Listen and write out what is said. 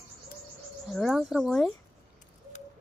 Hello dance రా bye.